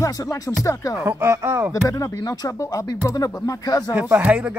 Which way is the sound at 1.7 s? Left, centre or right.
Left.